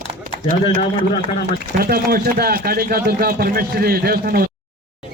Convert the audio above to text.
ಯಾವುದೇ ಡಾವ್ ಮಾಡಿದ್ರು ಅಕ್ಕಣ. ಪ್ರಥಮ ವರ್ಷದ ಕಾಳಿಕಾ ದುರ್ಗಾ ಪರಮೇಶ್ವರಿ ದೇವಸ್ಥಾನ.